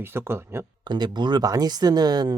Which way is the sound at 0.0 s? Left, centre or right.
Right.